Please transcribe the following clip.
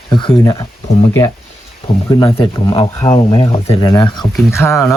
ก็คือเนี่ยผมเมื่อกี้ ผมขึ้นมาเสร็จผมเอาข้าวลงมาให้เขาเสร็จแล้วนะเขากินข้าวนะ